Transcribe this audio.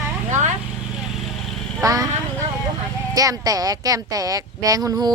ป้า แก้มแตก แก้มแตก แดงหุน